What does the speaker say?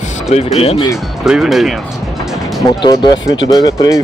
3.500? 3,5. Motor do S22 é